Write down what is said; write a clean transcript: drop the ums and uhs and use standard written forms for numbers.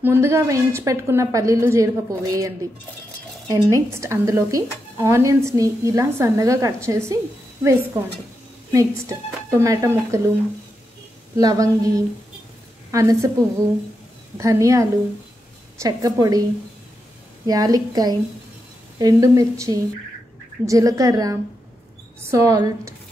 ముందుగా వేయించి పెట్టుకున్న పల్లీలు, జీడిపప్పు వేయండి. అండ్ నెక్స్ట్ అందులోకి ఆనియన్స్ని ఇలా సన్నగా కట్ చేసి వేసుకోండి. నెక్స్ట్ టొమాటో ముక్కలు, లవంగి, అనస పువ్వు, ధనియాలు, చెక్క పొడి, యాలక్కాయ, ఎండుమిర్చి, జీలకర్ర, సాల్ట్.